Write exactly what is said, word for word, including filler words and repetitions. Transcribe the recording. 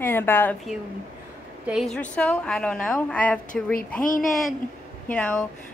In about a few days or so. I don't know. I have to repaint it, you know,